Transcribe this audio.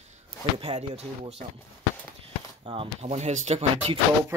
Like a patio table or something. I went ahead and stuck my 212.